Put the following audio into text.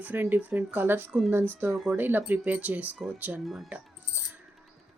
Different different colours కుందన్స్తో కూడా ఇలా prepare చేసుకోవచ్చు అనమాట.